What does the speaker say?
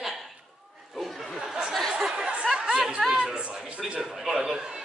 Oh. Yeah, he's pretty terrifying. He's pretty terrifying. All right, well,